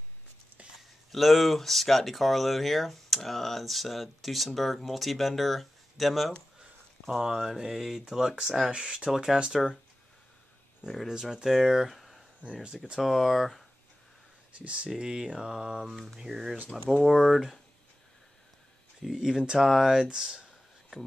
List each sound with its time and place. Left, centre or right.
0.7 s speech: centre
11.0 s speech: centre
14.5 s speech: right; by 17.6 s centre
19.0 s speech: centre